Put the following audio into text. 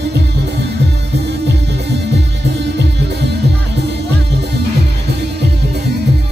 (no speech)